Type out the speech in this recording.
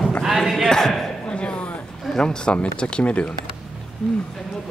平本さんめっちゃ決めるよね。うん。